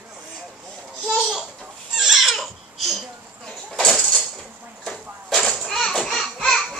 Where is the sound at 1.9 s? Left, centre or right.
Centre.